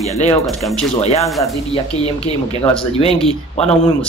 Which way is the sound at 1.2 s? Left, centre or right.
Centre.